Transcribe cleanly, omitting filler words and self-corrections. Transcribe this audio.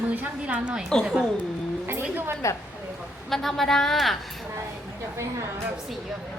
มือช่างที่ร้านหน่อย โอ้โห เข้าใจปะอันนี้คือมันแบบ มันธรรมดา ใช่อย่าไปหาแบบสีแบบ